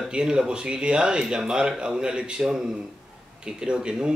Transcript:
Tiene la posibilidad de llamar a una elección que creo que nunca.